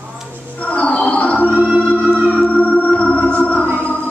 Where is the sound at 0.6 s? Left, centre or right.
Left.